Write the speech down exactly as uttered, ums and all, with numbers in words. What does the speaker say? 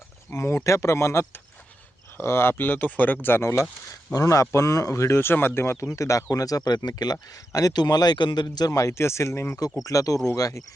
मोठ्या प्रमाणात आपल्याला तो फरक जाणवला, म्हणून आपण व्हिडिओच्या माध्यमातून ते दाखवण्याचा प्रयत्न केला. आणि तुम्हाला एकंदरीत जर माहिती असेल नेमकं कुठला तो रोग आहे.